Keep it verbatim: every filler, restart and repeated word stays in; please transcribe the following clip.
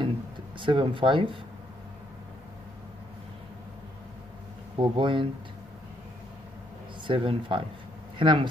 Seven five و point seven five. هنا.